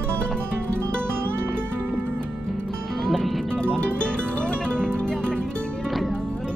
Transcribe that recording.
Nakikita ka ba? Oo, nakikita.